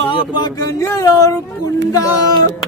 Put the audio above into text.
बाबागंज और कुंडा।